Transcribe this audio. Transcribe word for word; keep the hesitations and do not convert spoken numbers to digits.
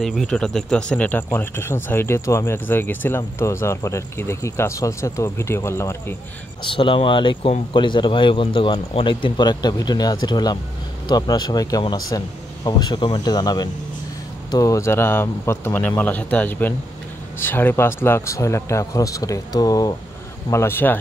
এই ভিডিওটা দেখতে পাচ্ছেন, এটা কনস্ট্রাকশন সাইডে। তো আমি এক জায়গায় গেছিলাম, তো যাওয়ার পরে আর কি দেখি কাজ চলছে, তো ভিডিও করলাম আর কি। আসসালামু আলাইকুম কলিজার ভাই বন্ধুগণ, অনেকদিন পর একটা ভিডিও নিয়ে হাজির হলাম। তো আপনারা সবাই কেমন আছেন অবশ্যই কমেন্টে জানাবেন। তো যারা বর্তমানে মালয়েশিয়াতে আসবেন, সাড়ে পাঁচ লাখ ছয় লাখ টাকা খরচ করে তো মালয়েশিয়া।